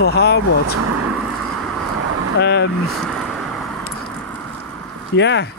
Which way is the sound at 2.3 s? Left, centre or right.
Left.